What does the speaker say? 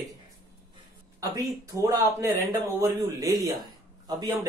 अभी थोड़ा आपने रैंडम ओवरव्यू ले लिया है, अभी हम।